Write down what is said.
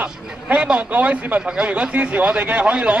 希望各位市民朋友如果支持我哋嘅，可以攞。